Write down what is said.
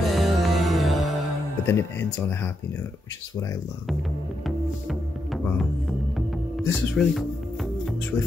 But then it ends on a happy note, which is what I love. Wow. This is really cool. It's really